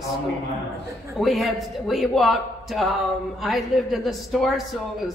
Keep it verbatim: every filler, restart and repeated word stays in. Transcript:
How many miles? We had, we walked, um, I lived in the store, so it was.